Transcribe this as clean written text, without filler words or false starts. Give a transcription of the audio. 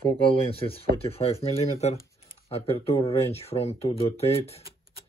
Focal length is 45 mm, aperture range from 2.8.